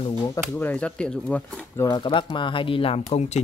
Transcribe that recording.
Uống các thứ vào đây rất tiện dụng luôn. Rồi là các bác mà hay đi làm công trình.